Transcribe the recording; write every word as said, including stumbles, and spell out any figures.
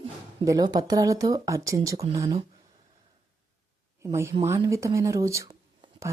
బిల్వపత్రాలతో అర్చించుకున్నాను. మహిమాన్వితమైన రోజు.